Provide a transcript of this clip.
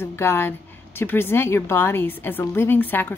Of God, to present your bodies as a living sacrifice.